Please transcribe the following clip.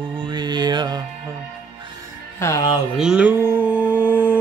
Hallelujah.